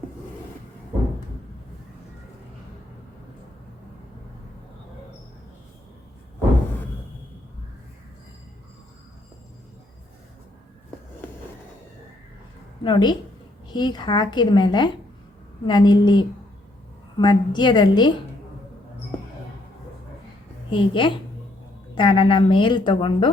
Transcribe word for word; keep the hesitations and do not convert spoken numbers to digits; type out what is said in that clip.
ನೋಡಿ, ಹೀಗೆ ಹಾಕಿದ ಮೇಲೆ ನಾನಿಲ್ಲಿ ಮಧ್ಯದಲ್ಲಿ ಹೀಗೆ ದಾರನ ಮೇಲೆ ತಗೊಂಡು.